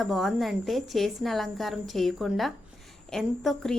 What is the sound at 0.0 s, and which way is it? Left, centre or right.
Speech, centre.